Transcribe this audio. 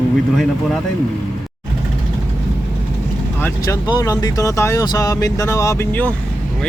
Withdrawin na po natin. At yan po, nandito na tayo sa Mindanao Avenue.